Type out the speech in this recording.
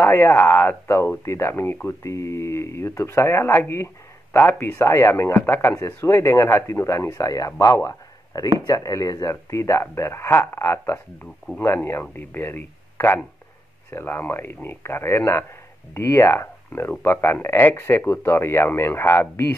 Saya atau tidak mengikuti YouTube saya lagi. Tapi saya mengatakan sesuai dengan hati nurani saya bahwa Richard Eliezer tidak berhak atas dukungan yang diberikan selama ini karena dia merupakan eksekutor yang menghabisi.